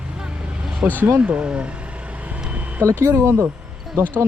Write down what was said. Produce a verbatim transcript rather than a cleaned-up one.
ও সীমান্ত। তাহলে কী করবি বন্ধু? দশ টাকা।